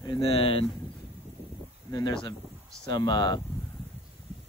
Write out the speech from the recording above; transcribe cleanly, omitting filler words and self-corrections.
And then there's some.